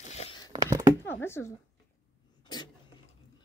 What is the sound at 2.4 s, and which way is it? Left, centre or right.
Cough, centre.